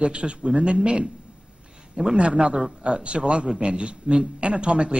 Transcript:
Ambidextrous women than men. And women have several other advantages. I mean, anatomically,